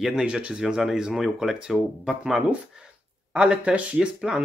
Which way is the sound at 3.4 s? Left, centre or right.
Right.